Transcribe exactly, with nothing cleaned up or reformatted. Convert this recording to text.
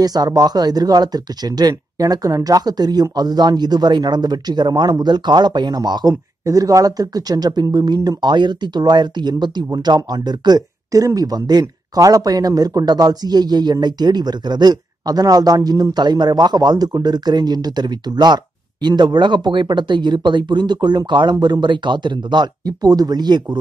சார்பாக எதிர்காலத்திற்கு சென்றேன். எனக்கு நன்றாக தெரியும், அதுதான் இதுவரை நடந்த வெற்றிகரமான முதல் கால பயணமாகும். எதிர்காலத்திற்கு சென்ற பின்பு மீண்டும் ஆயிரத்தி தொள்ளாயிரத்தி எண்பத்தி ஒன்றாம் ஆண்டிற்கு திரும்பி வந்தேன். காலப்பயணம் மேற்கொண்டதால் சி ஐ ஏ என்னை தேடி வருகிறது. அதனால்தான் இன்னும் தலைமறைவாக வாழ்ந்து கொண்டிருக்கிறேன் என்று தெரிவித்துள்ளார். இந்த உலக புகைப்படத்தை இருப்பதை புரிந்து கொள்ளும் காலம் வரும் வரை காத்திருந்ததால் இப்போது வெளியே கூறு.